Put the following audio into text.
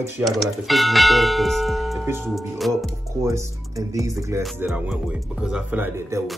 Make sure y'all go like the pictures and stuff, because the pictures will be up, of course. And these are the glasses that I went with because I feel like that was